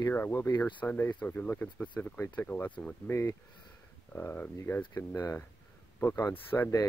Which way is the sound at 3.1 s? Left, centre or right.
Left.